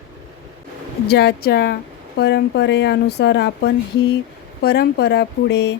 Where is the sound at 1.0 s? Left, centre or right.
Left.